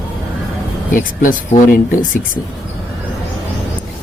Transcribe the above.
X plus 4 into 6.